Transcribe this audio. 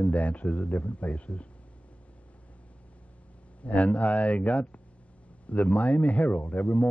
Dances at different places. And I got the Miami Herald every morning.